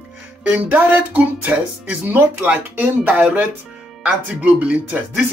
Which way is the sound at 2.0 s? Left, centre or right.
Right.